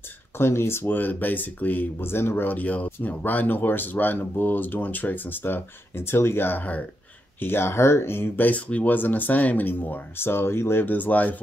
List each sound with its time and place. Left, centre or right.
0.4 s speech: left
8.5 s speech: left